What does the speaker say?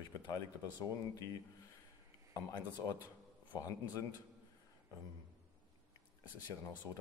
Beteiligte Personen, die am Einsatzort vorhanden sind. Es ist ja dann auch so,